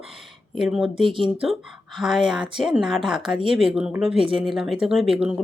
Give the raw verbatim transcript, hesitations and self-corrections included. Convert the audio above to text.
এর মধ্যেই কিন্তু হাই আছে না ঢাকা দিয়ে বেগুনগুলো ভেজে নিলাম। এতে করে বেগুনগুলো।